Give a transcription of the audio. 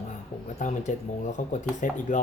ผมก็ตั้งเป็น7โมงแล้วก็กดที่เซตอีกรอบ